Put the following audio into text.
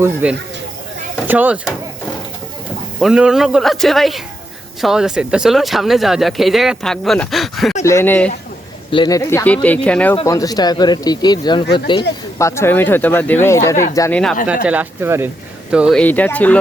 বুঝবেন সহজ, অন্য অন্যগুলো আছে ভাই সহজ আছে। তো চলুন সামনে যাওয়া যাক, এই জায়গায় থাকবো না। প্লেনের টিকিট এইখানেও 50 টাকা করে টিকিট, জনপ্রতি 5-6 মিনিট হয়তো বা দেবে, এটা ঠিক জানি না, আপনারা চাইলে আসতে পারেন। তো এইটা ছিল।